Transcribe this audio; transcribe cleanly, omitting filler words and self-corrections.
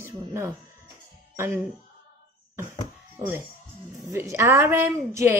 No. And RMJ.